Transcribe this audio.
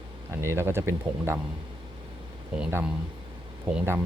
อันนี้แล้วก็จะเป็นผงดำ ผงดำ ผงดำ